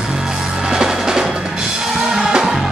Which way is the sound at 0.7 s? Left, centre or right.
Centre.